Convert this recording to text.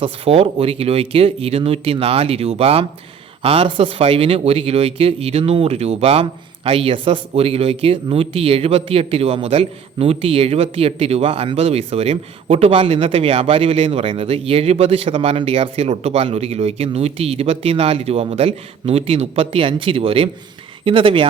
4 ഒരു കിലോയ്ക്ക് 204 രൂപ. RSS 5-ന് ഒരു കിലോയ്ക്ക് 200 രൂപ. ISS ഒരു കിലോയ്ക്ക് 178 രൂപ മുതൽ 178 രൂപ 50 പൈസ വരെയും. ഒട്ടുപാലിന് ഇന്നത്തെ വ്യാപാരി വില എന്ന് പറയുന്നത് 70% DRCL ഒട്ടുപാലിന് ഒരു കിലോയ്ക്ക് 124 രൂപ മുതൽ 135 രൂപ വരെയും. ഇന്നത്തെ.